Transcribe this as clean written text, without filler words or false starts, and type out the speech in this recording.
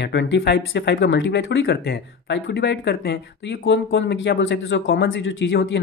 25 से 5 का मल्टीप्लाई थोड़ी करते हैं, 5 को डिवाइड करते हैं। तो ये कौन कौन क्या बोल सकते हैं, कॉमन सी जो चीज़ें होती है।